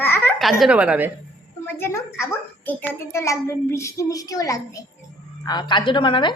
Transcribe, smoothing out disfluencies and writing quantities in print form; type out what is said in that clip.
কার জন্য বানাবে? তোমার জন্য খাবো, তেতো তেতো লাগবে, মিষ্টি মিষ্টিও লাগবে। আর কার জন্য বানাবে?